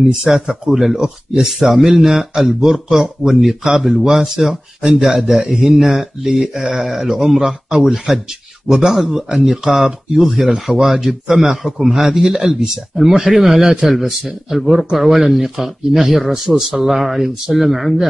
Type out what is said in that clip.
النساء تقول الأخت يستعملن البرقع والنقاب الواسع عند أدائهن للعمرة أو الحج، وبعض النقاب يظهر الحواجب، فما حكم هذه الألبسة؟ المحرمة لا تلبس البرقع ولا النقاب، لنهي الرسول صلى الله عليه وسلم عن ذلك.